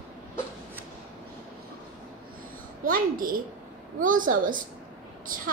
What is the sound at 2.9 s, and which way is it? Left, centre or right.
A woman's voice, right.